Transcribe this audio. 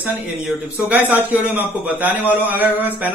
In YouTube. So guys, आज की video में आपको बताने वाला हूं, अगर आपके पास।